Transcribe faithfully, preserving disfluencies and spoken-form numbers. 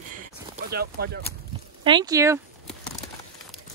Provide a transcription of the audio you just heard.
Watch out, watch out. Thank you.